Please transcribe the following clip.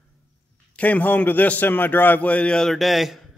Came home to this in my driveway the other day.